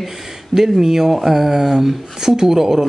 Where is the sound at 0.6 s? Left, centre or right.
Centre.